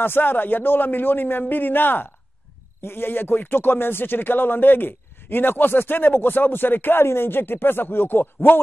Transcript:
Hasara ya dola milioni 200 na kutoka wameanzisha shirika lao la ndege, inakuwa sustainable kwa sababu serikali ina inject pesa kuiokoa. Wewe.